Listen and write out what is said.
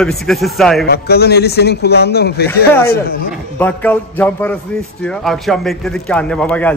Bisikletin sahibi. Bakkalın eli senin kulağında mı peki? Aynen. Bakkal can parasını istiyor. Akşam bekledik ki anne baba geldi.